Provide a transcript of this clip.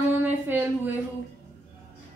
में फेल हुए हो।